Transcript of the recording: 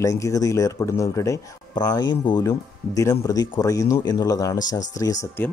ലൈംഗികതയിൽ ഏർപ്പെടുന്നവരുടെ പ്രായം പോലും ദിനം പ്രതി കുറയുന്നു എന്നുള്ളതാണ് ശാസ്ത്രീയ സത്യം.